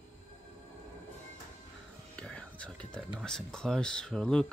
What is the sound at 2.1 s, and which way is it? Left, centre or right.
Whispering, centre.